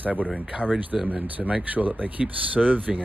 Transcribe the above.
Able to encourage them and to make sure that they keep serving.